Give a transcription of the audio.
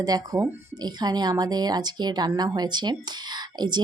দেখো এখানে আমাদের আজকে রান্না হয়েছে এই যে।